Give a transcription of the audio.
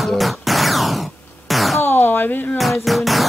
Do it. Oh, I didn't realize it wouldn't.